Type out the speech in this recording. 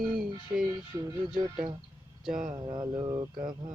সেই সূর্যটা যার আলোক।